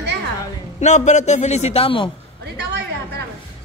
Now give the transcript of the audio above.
No, pero te felicitamos. Ahorita voy, vieja, espérame.